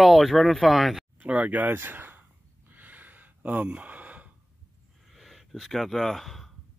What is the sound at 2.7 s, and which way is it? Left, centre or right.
Gasp, right.